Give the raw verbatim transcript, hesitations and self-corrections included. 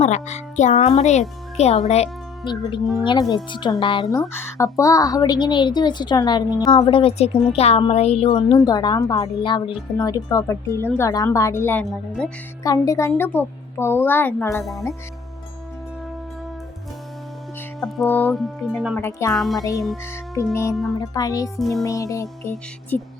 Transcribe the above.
ക്യാമറയൊക്കെ അവിടെ ഇവിടെ ഇങ്ങനെ വെച്ചിട്ടുണ്ടായിരുന്നു. അപ്പോൾ അവിടെ ഇങ്ങനെ എഴുതി വെച്ചിട്ടുണ്ടായിരുന്നു, ഇങ്ങനെ അവിടെ വെച്ചേക്കുന്ന ക്യാമറയിലും ഒന്നും തൊടാൻ പാടില്ല, അവിടെ ഇരിക്കുന്ന ഒരു പ്രോപ്പർട്ടിയിലും തൊടാൻ പാടില്ല എന്നുള്ളത് കണ്ട് കണ്ട് പോവുക എന്നുള്ളതാണ്. അപ്പോൾ പിന്നെ നമ്മുടെ ക്യാമറയും പിന്നെ നമ്മുടെ പഴയ സിനിമയുടെയൊക്കെ.